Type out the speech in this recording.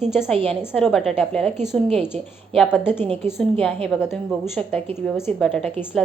साहाय्याने सर्व बटाटे आपल्याला किसून घ्यायचे. या पद्धतीने किसून घ्या. हे बघा, तुम्ही बघू शकता किती व्यवस्थित बटाटा किसला.